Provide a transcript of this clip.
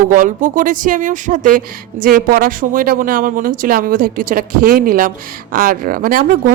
গল্প করেছি আমি ওর সাথে যে পড়ার সময়টা আমার মনে হচ্ছিলো আমি বোধহয় একটু সেটা খেয়ে নিলাম। আর মানে আমরা।